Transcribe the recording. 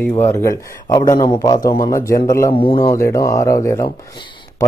செய்வார்கள் அப்படின்னு நம்ம பார்த்தோம்னா ஜென்ரலாக 3வது இடம், 6வது இடம்,